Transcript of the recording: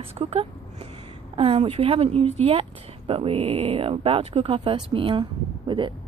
Cooker, which we haven't used yet, but we are about to cook our first meal with it.